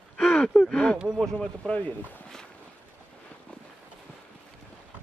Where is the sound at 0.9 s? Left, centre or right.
Centre.